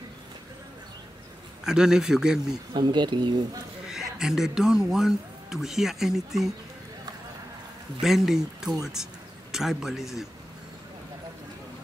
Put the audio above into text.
I don't know if you get me. I'm getting you. And they don't want to hear anything bending towards tribalism.